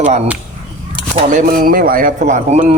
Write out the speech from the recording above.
ว่าน พอเลยมันไม่ไหวครับ สว่านผมมัน